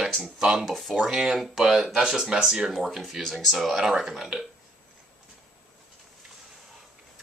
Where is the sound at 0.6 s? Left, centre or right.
Centre.